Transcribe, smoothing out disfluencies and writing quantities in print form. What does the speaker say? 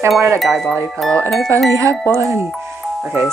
I wanted a guy body pillow and I finally have one. Okay,